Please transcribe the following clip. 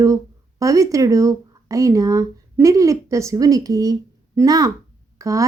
పవిత్రుడు అయిన నిర్లిప్త శివునికి నా.